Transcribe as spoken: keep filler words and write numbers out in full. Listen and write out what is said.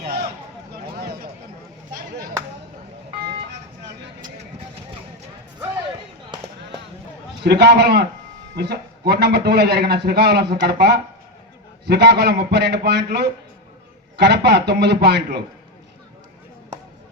శ్రీకాకుళం విశ్వ court number టూలో జరిగిన శ్రీకాకుళం కడప, శ్రీకాకుళం ముప్పై రెండు పాయింట్లు, కడప తొమ్మిది పాయింట్లు.